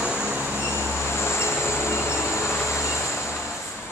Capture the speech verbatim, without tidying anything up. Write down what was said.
(no speech)